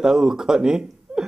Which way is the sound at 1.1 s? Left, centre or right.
Centre.